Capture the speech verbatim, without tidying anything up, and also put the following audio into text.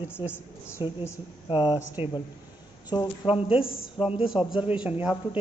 It's, it's, it's uh, stable. So from this from this observation you have to take.